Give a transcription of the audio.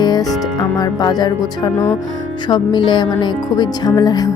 Guest, আমার বাজার গোছানো, সব মিলে মানে খুবই ঝামেলা।